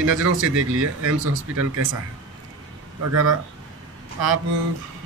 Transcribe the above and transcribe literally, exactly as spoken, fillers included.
नज़रों से देख लिए एम्स हॉस्पिटल कैसा है। अगर आप।